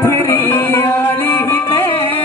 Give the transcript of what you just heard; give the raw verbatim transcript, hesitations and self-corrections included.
तेरी आली ने।